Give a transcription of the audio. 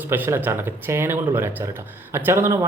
Special അച്ചാറിനൊക്കെ ചേന കൊണ്ടുള്ള ഒരു അച്ചാർ കേട്ടോ. അച്ചാർ എന്ന് പറഞ്ഞാൽ.